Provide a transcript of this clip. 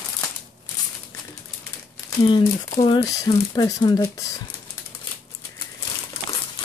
And of course, I'm a person that